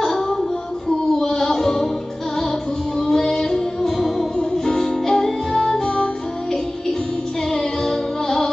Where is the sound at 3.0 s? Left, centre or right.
Centre.